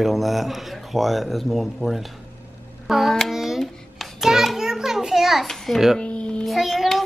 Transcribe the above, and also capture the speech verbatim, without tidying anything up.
On that. Quiet is more important. One. Dad, you're playing tennis. Three. Yep. So you're gonna